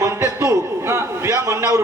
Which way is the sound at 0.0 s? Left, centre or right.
Right.